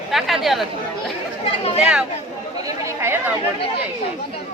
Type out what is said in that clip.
টাকা দেওয়া লাগবে না। দাও, ফিরি ফিরি খাইয়ে দাও, ভোট দিতে।